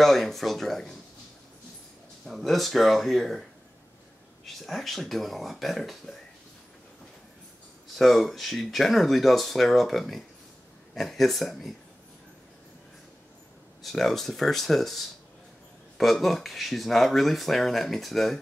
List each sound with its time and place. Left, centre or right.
0.0 s speech: centre
2.2 s speech: centre
4.6 s speech: centre
7.9 s speech: centre
13.8 s speech: centre